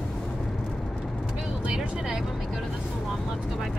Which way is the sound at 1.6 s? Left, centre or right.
Right.